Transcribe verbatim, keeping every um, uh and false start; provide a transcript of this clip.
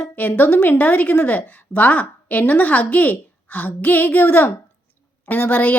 എന്തൊന്നും മിണ്ടാതിരിക്കുന്നത്? വാ, എന്നൊന്ന് ഹഗ്ഗേ ഹഗ്ഗേ ഗൗതം എന്ന് പറയുക.